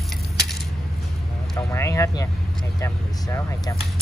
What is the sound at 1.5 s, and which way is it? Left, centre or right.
Vehicle, centre.